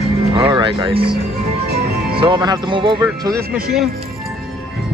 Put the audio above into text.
All right, guys. So I'm gonna have to move over to this machine.